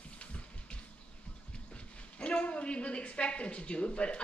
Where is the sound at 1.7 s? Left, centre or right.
Left.